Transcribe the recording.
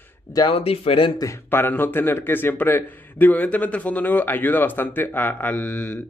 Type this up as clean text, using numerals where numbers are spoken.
Ya diferente para no tener que siempre, digo, evidentemente el fondo negro ayuda bastante al